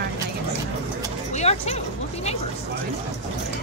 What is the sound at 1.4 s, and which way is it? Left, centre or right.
Speech, centre.